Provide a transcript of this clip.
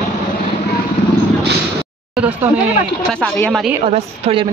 तो दोस्तों हमें बस आ गई हमारी और बस थोड़ी देर में।